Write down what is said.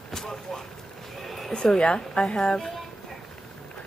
So yeah, I have.